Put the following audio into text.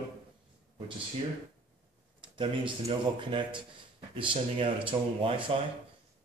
Which is here. That means the NovoConnect is sending out its own Wi-Fi.